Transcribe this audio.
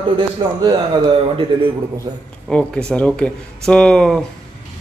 2 டேஸில் வந்து நாங்கள் அதை வண்டி டெலிவரி கொடுப்போம் sir. Okay sir, okay. So.